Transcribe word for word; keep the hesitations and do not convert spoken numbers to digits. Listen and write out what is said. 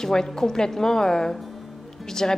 Qui vont être complètement, euh, je dirais,